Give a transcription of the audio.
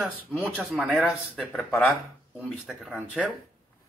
Muchas maneras de preparar un bistec ranchero.